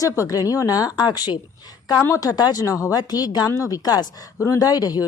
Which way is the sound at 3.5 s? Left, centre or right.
Left.